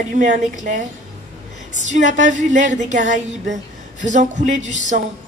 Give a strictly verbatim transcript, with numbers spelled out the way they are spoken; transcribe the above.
Allumer un éclair, si tu n'as pas vu l'air des Caraïbes faisant couler du sang.